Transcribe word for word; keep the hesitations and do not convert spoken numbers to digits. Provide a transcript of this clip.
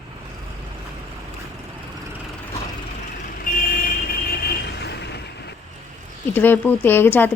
ఇటువైపు తీగజాతి.